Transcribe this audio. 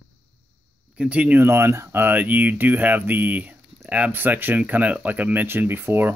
Continuing on, you do have the ab section, kind of like I mentioned before,